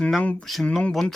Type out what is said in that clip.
신농본초.